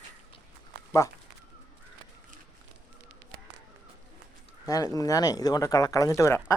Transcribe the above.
വാ, ഞാനേ ഇതുകൊണ്ട് കളഞ്ഞിട്ട് വരാം.